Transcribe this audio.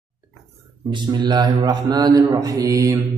بسم الله الرحمن الرحيم.